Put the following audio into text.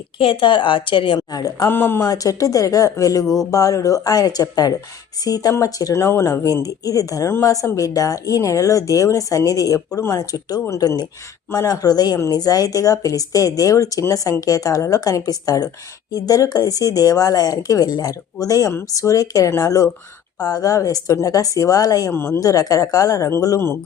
కేదార్ ఆశ్చర్యం అన్నాడు. అమ్మమ్మ, చెట్టు దగ్గర వెలుగు బాలుడు ఆయన చెప్పాడు. సీతమ్మ చిరునవ్వు నవ్వింది. ఇది ధనుర్మాసం బిడ్డ. ఈ నెలలో దేవుని సన్నిధి ఎప్పుడూ మన చుట్టూ ఉంటుంది. మన హృదయం నిజాయితీగా పిలిస్తే దేవుడు చిన్న సంకేతాలలో కనిపిస్తాడు. ఇద్దరూ కలిసి దేవాలయానికి వెళ్ళారు. ఉదయం సూర్యకిరణాలు బాగా వేస్తుండగా శివాలయం ముందు రకరకాల రంగులు ముగ్గులు.